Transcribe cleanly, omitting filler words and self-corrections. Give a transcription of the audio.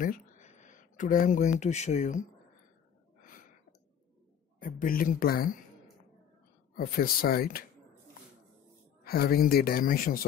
Today I am going to show you a building plan of a site having the dimensions.